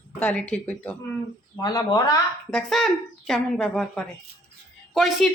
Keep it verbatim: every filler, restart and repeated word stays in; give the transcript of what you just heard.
তাহলে ঠিক হইতো। ময়লা ভরা। দেখছেন কেমন ব্যবহার করে, কইছি।